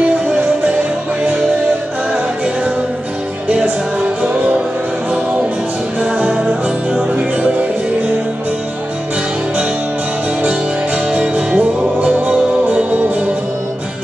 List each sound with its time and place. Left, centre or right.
0.0 s music: centre
2.1 s music: centre
4.2 s music: centre
5.9 s music: centre
11.1 s music: right